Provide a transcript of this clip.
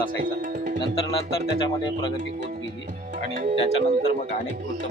असायचा. नंतर नंतर त्याच्यामध्ये प्रगती होत गेली आणि त्याच्यानंतर मग अनेक वृत्त.